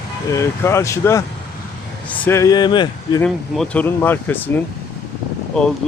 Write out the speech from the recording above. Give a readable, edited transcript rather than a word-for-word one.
Karşıda SYM benim motorun markasının olduğu.